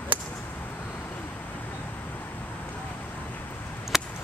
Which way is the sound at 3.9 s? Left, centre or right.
Centre.